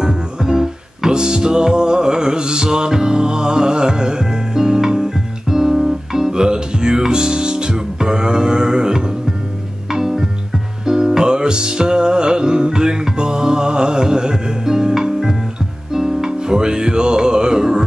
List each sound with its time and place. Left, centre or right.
0.0 s music: centre